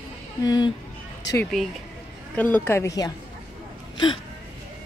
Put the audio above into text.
Too big. Gotta look over here.